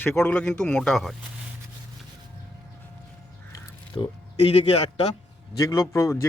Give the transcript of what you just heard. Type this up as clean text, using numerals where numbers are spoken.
শেকড়গুলো কিন্তু মোটা হয়। তো এই দিকে একটা যেগুলো।